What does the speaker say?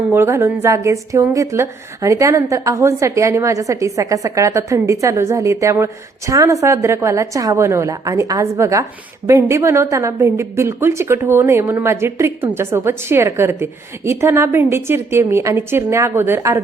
आंघोळ घालून जागेच ठेवून घेतलं आणि त्यानंतर आहोंसाठी आणि माझ्यासाठी सकाळ सकाळ आता थंडी चालू झाली, त्यामुळे छान असा अद्रकवाला चहा बनवला. आणि आज बघा, भेंडी बनवताना भेंडी बिलकुल चिकट होऊ नये म्हणून माझी ट्रिक तुमच्यासोबत शेअर करते. इथं ना भेंडी चिरते मी आणि चिरण्या अगोदर.